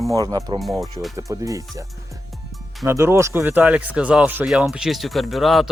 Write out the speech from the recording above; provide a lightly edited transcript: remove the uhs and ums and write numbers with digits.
Можна промовчувати, подивіться. На дорожку Віталік сказав, що я вам почистю карбюратор.